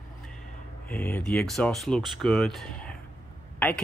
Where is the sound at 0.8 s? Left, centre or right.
Centre.